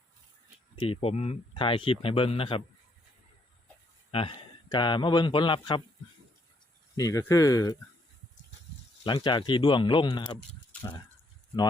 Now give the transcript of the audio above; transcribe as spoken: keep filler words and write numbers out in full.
ที่ผมถ่ายคลิปให้เบิ่งนะครับ อ่ะกามาเบิ่งผลลัพธ์ครับ นี่ก็คือ หลังจากที่ด้วงลงนะครับอ่า นอน